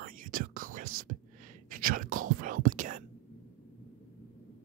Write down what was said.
Burn you to a crisp if you try to call for help again.